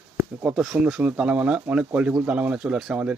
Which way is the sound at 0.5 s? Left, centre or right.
Centre.